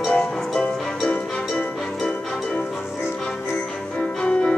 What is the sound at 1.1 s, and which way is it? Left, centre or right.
Music, left.